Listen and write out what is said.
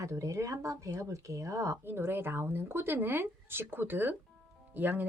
노래를 한번 배워볼게요. 이 노래에 나오는 코드는 G코드, 2학년.